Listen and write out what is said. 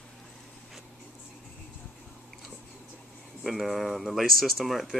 Then the lace system right there.